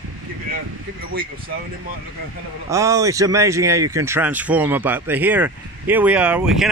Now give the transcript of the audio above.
Give it a week or so, and it might look a hell of a lot. Oh, it's amazing how you can transform a boat. But here we are. We can.